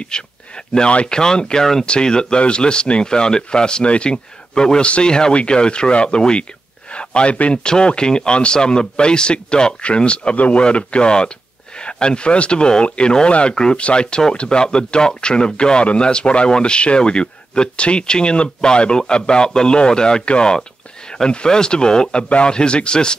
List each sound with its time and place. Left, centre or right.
0.1 s speech: left
10.3 s speech: left
10.6 s speech: left
14.6 s speech: left